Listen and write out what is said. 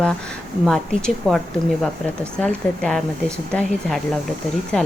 मातीचे पॉट तुम्ही वापरत असाल तर त्यामध्ये सुद्धा हे झाड लावलं तरी चालेल.